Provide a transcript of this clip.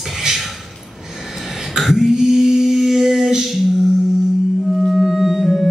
Special creation.